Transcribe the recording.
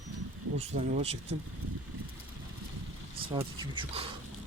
Bursa'dan yola çıktım. Saat 2.30.